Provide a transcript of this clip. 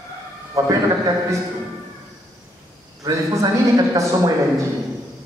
Wapendwa katika Kristo, tunajifunza nini katika somo la Injili?